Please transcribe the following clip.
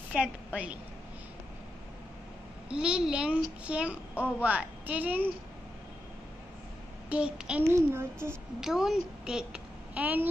Said Oli. Li Ling came over, didn't take any notice. Don't take any.